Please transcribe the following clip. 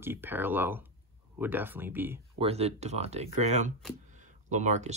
Parallel would definitely be worth it. Devonte Graham, LaMarcus